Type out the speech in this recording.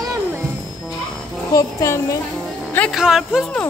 Kopter mi? Ha, karpuz mu?